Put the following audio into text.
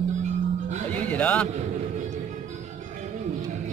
Ở dưới gì đó.